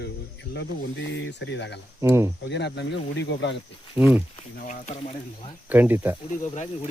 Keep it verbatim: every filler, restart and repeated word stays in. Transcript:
ಎಲ್ಲದೂ ಒಂದೇ ಸರಿ ಇದಾಗಲ್ಲ. ಹ್ಮ್ ಅವಾಗೇನಾಯ್ತು, ನಮಗೆ ಉಡಿ ಗೊಬ್ಬರ ಆಗುತ್ತೆ. ಹ್ಮ್ ಈಗ ನಾವು ಆ ಥರ ಮಾಡಿದ್ನಲ್ಲ, ಖಂಡಿತ. ಉಡಿ ಗೊಬ್ಬರ ಆಗಿ ಉಡಿ.